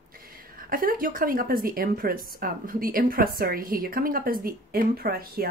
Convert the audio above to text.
I feel like you're coming up as the Empress, the Emperor, sorry, here. You're coming up as the Emperor here.